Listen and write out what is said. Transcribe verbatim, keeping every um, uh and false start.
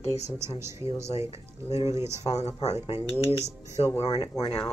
Day sometimes feels like literally it's falling apart. Like my knees feel worn, worn out.